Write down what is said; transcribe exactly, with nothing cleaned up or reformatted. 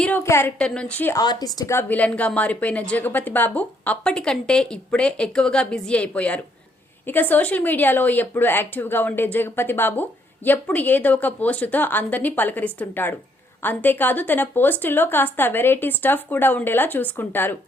Hero character నుంచి artist గా, villain గా మారిపోయిన జగపతి బాబు అప్పటికంటే ఇప్పుడే ఎక్కువగా బిజీ అయిపోయారు. ఇక సోషల్ మీడియాలో ఎప్పుడు యాక్టివ్ గా ఉండే జగపతి బాబు ఎప్పుడు ఏదో ఒక పోస్టుతో అందరినీ పలకరిస్తుంటాడు. అంతేకాదు, తన పోస్టుల్లో కాస్త వెరైటీ స్టఫ్ కూడా ఉండేలా చూసుకుంటారు.